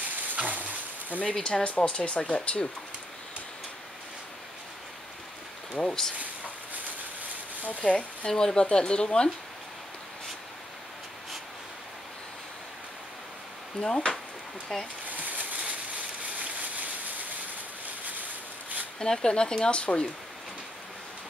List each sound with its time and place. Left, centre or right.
0.0 s a sound: right
1.4 s speech: left
5.8 s speech: centre
7.8 s speech: left
8.5 s speech: left
13.7 s speech: left
14.7 s speech: centre
15.0 s a sound: right
16.3 s rain on surface: right
18.2 s a sound: right
18.9 s speech: left